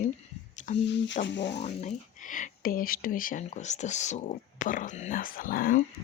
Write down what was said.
అంత బాగున్నాయి. టేస్ట్ విషయానికి వస్తే సూపర్ ఉంది అసలు.